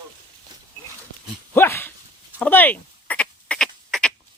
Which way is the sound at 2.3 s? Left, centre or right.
Centre.